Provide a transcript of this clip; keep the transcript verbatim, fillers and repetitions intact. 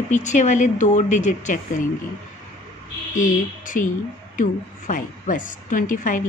पीछे वाले दो डिजिट चेक करेंगे, eight three to five, बस ट्वेंटी फाइव।